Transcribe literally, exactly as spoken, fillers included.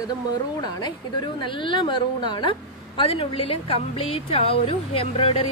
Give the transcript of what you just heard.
ഇത് മെറൂൺ ആണ്. ഇതൊരു നല്ല മെറൂൺ ആണ്. അതിനുള്ളിലും കംപ്ലീറ്റ് ആ ഒരു എംബ്രോയിഡറി.